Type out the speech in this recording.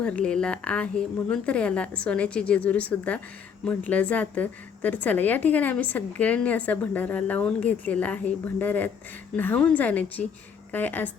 भरलेला आहे, म्हणून तर याला सोन्याची जेजुरीसुद्धा म्हटलं जातं. तर चला, या ठिकाणी आम्ही सगळ्यांनी असा भंडारा लावून घेतलेला आहे. भंडाऱ्यात न्हावून जाण्याची काय असते.